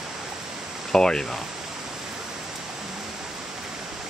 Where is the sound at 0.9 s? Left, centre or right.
Centre.